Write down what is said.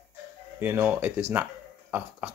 You know, it is not a